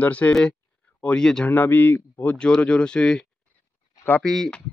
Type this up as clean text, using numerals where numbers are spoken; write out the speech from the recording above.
अंदर से, और ये झरना भी बहुत जोरों जोरों से काफ़ी।